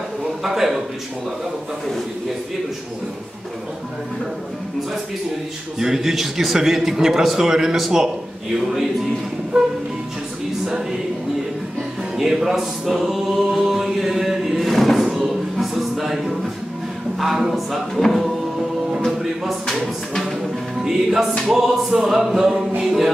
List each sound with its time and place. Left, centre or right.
0.4 s a man's voice: centre
5.8 s a man's voice: centre
10.6 s music: centre
12.2 s choir: centre
15.5 s a sound: centre
17.5 s a man's voice: centre
19.7 s a sound: centre
20.8 s a man's voice: centre